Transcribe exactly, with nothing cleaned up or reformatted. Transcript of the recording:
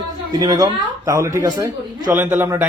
তিনি বেগম, তাহলে ঠিক আছে, চলেন তাহলে আমরা।